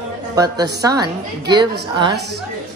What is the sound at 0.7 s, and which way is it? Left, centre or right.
Speech, centre.